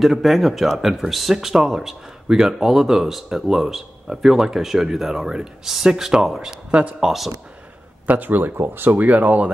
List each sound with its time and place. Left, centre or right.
0.0 s speech: centre
6.7 s speech: right
7.0 s speech: centre
8.1 s speech: right